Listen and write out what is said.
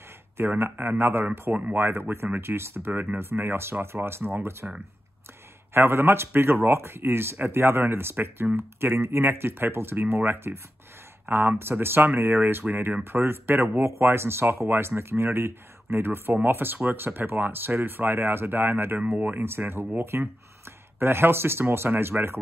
They're another important way that we can reduce the burden of knee osteoarthritis in the longer term. However, the much bigger rock is at the other end of the spectrum, getting inactive people to be more active. So there's so many areas we need to improve. Better walkways and cycleways in the community. We need to reform office work so people aren't seated for 8 hours a day and they do more incidental walking. But our health system also needs radical